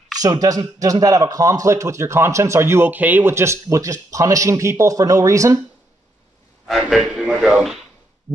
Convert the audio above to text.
So doesn't that have a conflict with your conscience? Are you okay with just punishing people for no reason? I'm paid to do my job.